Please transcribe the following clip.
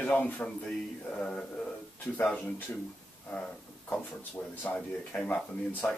On from the 2002 conference where this idea came up and the